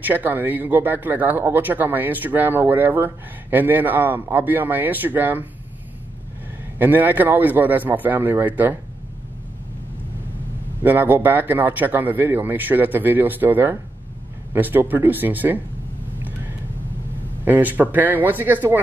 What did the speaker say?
Check on it. You can go back to, like, I'll go check on my Instagram or whatever, and then I'll be on my Instagram, and then I can always go, that's my family right there. Then I'll go back and I'll check on the video, make sure that the video is still there and it's still producing, see? And it's preparing. Once it gets to